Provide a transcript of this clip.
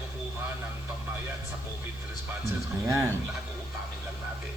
Kukuha ng pambayad sa COVID responses kung Ayan. lahat uutangin lang natin?